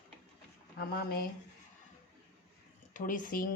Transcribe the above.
આમાં મેં થોડી સિંગ.